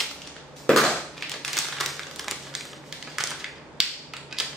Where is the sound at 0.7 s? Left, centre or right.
Centre.